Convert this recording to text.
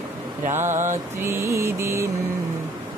রাত্রি দিন।